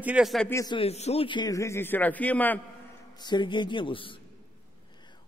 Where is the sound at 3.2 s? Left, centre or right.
Centre.